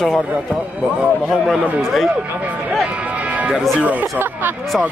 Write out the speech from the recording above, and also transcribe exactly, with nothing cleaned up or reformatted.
Harder than I thought, but uh, my home run number was eight. I got a zero, so it's all